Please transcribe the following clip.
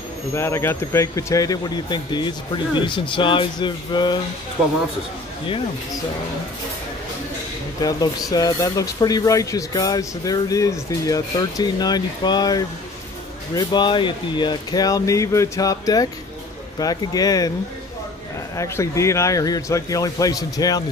For that, I got the baked potato. What do you think, Dee? It's a pretty decent size of 12 ounces. Yeah, so that looks pretty righteous, guys. So there it is, the $13.95 ribeye at the Cal Neva Top Deck. Back again. Actually, Dee and I are here. It's like the only place in town to